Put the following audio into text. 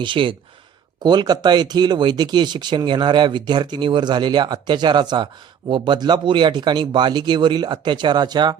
निषेध. कोलकाता येथील वैद्यकीय शिक्षण घेणाऱ्या विद्यार्थिनीवर झालेल्या अत्याचाराचा व बदलापूर या ठिकाणी बालिकेवरील अत्याचाराच्या.